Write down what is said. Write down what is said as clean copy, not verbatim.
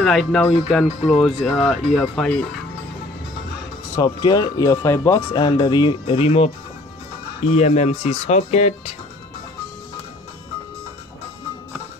Right now you can close EFI software, EFI box, and remove eMMC socket.